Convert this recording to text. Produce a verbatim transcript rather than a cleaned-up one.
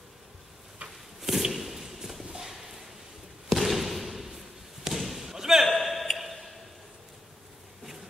始め。